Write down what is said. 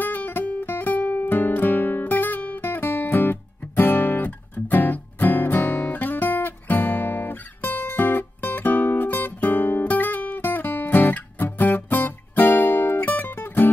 (no speech)